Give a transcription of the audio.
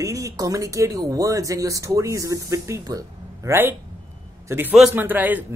Really communicate your words and your stories with people, right? So the first mantra is